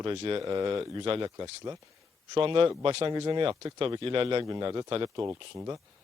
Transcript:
Projeye güzel yaklaştılar. Şu anda başlangıcını yaptık. Tabii ki ilerleyen günlerde talep doğrultusunda.